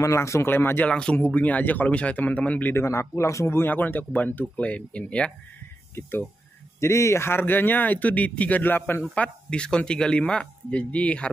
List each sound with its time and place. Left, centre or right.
0.0 s speech: left
0.5 s a man's voice: left
0.8 s speech: centre
2.7 s a man's voice: left
3.6 s speech: left
5.9 s a man's voice: left
6.8 s speech: left
9.1 s speech: centre